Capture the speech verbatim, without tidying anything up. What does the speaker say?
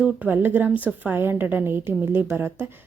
Twelve grams five hundred and eighty milli ಬರುತ್ತೆ.